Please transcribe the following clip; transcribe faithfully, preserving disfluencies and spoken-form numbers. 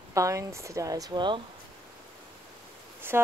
Bones today as well. So.